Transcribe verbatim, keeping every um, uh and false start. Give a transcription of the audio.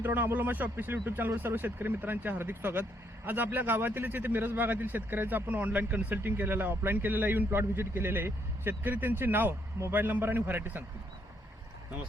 मित्रांनो, Amol official YouTube चॅनलवर सर्व शेतकरी मित्रांचे हार्दिक स्वागत. आज आपल्या गावातीलच इथे मिरज भागातील शेतकऱ्याचं आपण ऑनलाईन कन्सल्टिंग केलेलं आहे, ऑफलाईन केलेलं आहे, येऊन प्लॉट व्हिजिट केलेलं आहे. शेतकरी त्यांचे नाव, मोबाईल नंबर आणि व्हरायटी सांगतील.